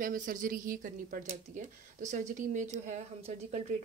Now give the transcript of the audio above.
हमें सर्जरी ही करनी पड़ जाती है। तो सर्जरी में जो है हम सर्जिकल ट्रीटमेंट।